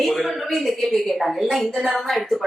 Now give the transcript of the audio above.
நீதிமன்றமே இந்த கேள்வி கேட்டாங்க. எல்லாம் இந்த நேரம் தான் எடுத்து.